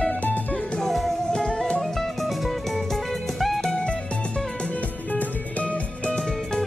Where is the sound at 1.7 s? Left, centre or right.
Centre.